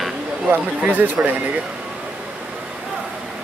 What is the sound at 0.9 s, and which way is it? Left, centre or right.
Speech, right.